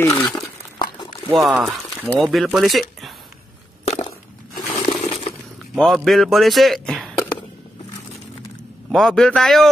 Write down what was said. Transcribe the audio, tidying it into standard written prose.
Wah, mobil polisi. Mobil polisi. Mobil tayo.